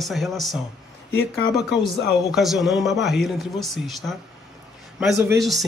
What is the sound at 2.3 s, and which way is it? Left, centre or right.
A man's voice, centre.